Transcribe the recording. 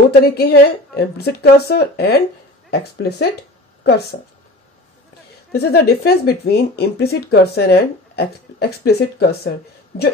दो तरीके हैं, implicit cursor and explicit cursor. This is the difference between implicit cursor and explicit cursor. जो